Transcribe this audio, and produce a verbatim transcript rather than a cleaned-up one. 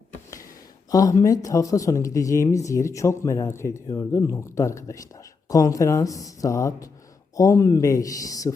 Ahmet hafta sonu gideceğimiz yeri çok merak ediyordu. Nokta arkadaşlar. Konferans saat on beş.